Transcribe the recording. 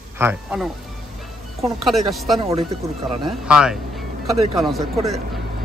はい。この枯れが下に降りてくるからね。はい。枯れ可能性、これ。